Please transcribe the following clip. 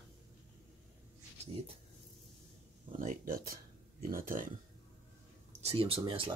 See it? When I eat that dinner time. See him so me a slap.